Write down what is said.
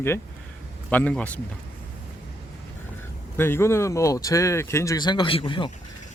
게 맞는 것 같습니다. 네, 이거는 뭐 제 개인적인 생각이고요.